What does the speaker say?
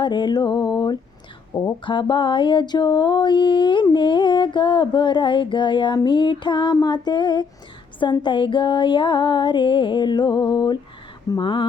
રે લોલ. ઓખાબાઈ જોઈને ગભરાઈ ગયા, મીઠામાં તે સંતાઈ ગયા રે લોલ. મા.